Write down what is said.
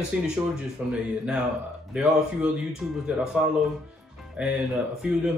Seen the shortages from there yet. Now, there are a few other YouTubers that I follow, and a few of them